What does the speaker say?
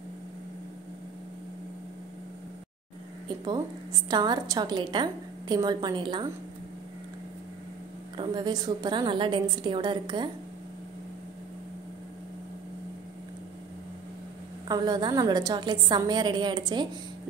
இப்போது ஸ்டார் சாக்லேட்டை டிமோல்ட் பண்ணிடலாம். ரொம்பவே சூப்பராக நல்லா டென்சிட்டியோடு இருக்குது. அவ்வளோதான், நம்மளோட சாக்லேட் செம்மையாக ரெடி ஆகிடுச்சு.